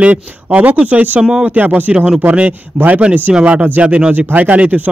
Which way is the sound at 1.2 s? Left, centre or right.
Centre.